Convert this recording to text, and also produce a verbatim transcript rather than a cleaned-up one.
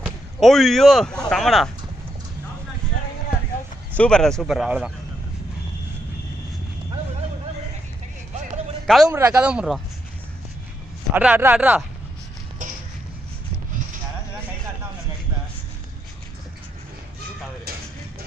ஐயோ சமடா, சூப்பர்ரா சூப்பர்ரா, அவ்வளோதான். கதவு முடுறா, கதவு முடுறா. அட்ரா அட்ரா அட்ரா.